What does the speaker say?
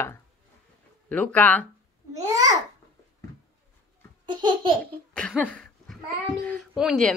Luca! Mami! Unde?